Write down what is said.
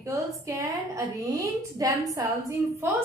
Can arrange themselves in first.